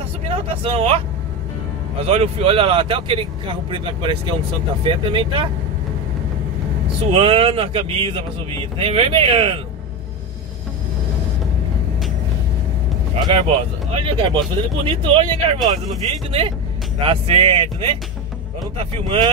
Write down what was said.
Tá subindo a rotação, ó. Mas olha o fio, olha lá, até aquele carro preto lá que parece que é um Santa Fé também tá suando a camisa pra subir, tá envermelhando. Olha a Garbosa, olha a Garbosa fazendo bonito hoje, hein, Garbosa, no vídeo, né? Tá certo, né? Quando tá filmando.